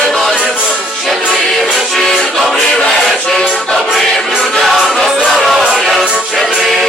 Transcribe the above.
Щедрий вечір, добрий вечір, добрим людям на здоров'я. Щедрий.